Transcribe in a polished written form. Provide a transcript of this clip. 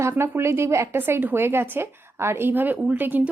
ঢাকনা খুললেই দেখবে একটা সাইড হয়ে গেছে, আর এইভাবে উল্টে কিন্তু।